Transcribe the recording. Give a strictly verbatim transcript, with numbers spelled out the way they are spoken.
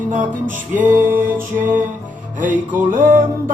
Na tym świecie, hej, kolenda.